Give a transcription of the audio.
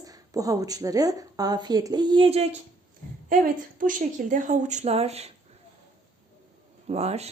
Bu havuçları afiyetle yiyecek. Evet, bu şekilde havuçlar var.